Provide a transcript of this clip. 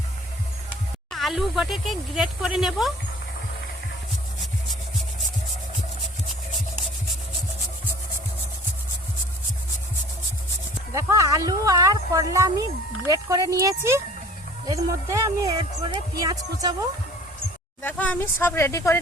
আলু গোটেকে গ্রেট করে নেব। দেখো আলু আর করলা আমি গ্রেট করে নিয়েছি। এর মধ্যে আমি এরপরে পেঁয়াজ কুচাবো। দেখো আমি সব রেডি করে।